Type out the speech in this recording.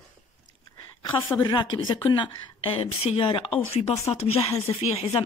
خاصة بالراكب إذا كنا بسيارة أو في باصات مجهزة فيها حزام.